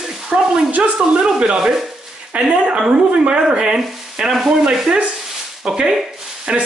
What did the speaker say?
Crumpling just a little bit of it, and then I'm removing my other hand, and I'm going like this, okay? And